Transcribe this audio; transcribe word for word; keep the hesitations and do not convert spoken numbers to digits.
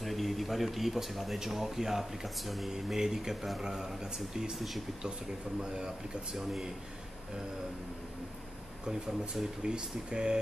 Di, di vario tipo, si va dai giochi a applicazioni mediche per ragazzi autistici, piuttosto che informa- applicazioni ehm, con informazioni turistiche.